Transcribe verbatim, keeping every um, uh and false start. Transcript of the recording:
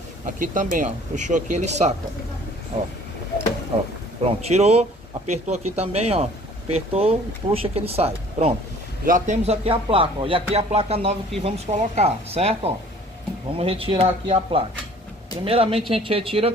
Aqui também, ó. Puxou aqui, ele saca, ó. Ó, ó. Pronto, tirou. Apertou aqui também, ó. Apertou e puxa que ele sai. Pronto. Já temos aqui a placa, ó. E aqui a placa nova que vamos colocar, certo? Ó. Vamos retirar aqui a placa. Primeiramente a gente retira.